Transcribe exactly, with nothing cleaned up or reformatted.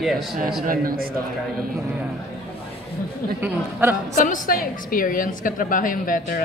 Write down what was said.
Yes, yes, may, may love triangle po. Yeah. Ano, Kamusta yung experience katrabaho yung veteran?